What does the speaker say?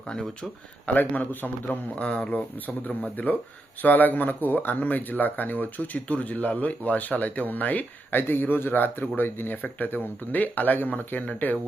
కానివచ్చు, అలాగే మనకు సముద్రం మధ్యలో, సో అలాగే మనకు అన్నమయ్య జిల్లా కానివచ్చు, చిత్తూరు జిల్లాలో వర్షాలు అయితే ఉన్నాయి. అయితే ఈరోజు రాత్రి కూడా దీని ఎఫెక్ట్ అయితే ఉంటుంది. అలాగే మనకి ఏంటంటే